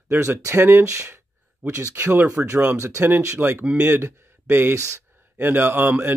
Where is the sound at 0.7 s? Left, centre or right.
Right.